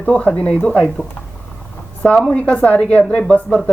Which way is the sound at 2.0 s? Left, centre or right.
Centre.